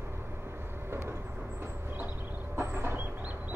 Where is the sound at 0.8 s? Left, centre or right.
Right.